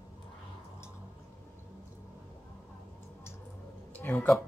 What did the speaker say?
Yung